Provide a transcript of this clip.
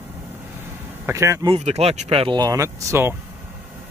I can't move the clutch pedal on it, so.